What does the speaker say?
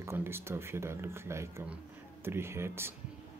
On this stuff here that looks like three heads.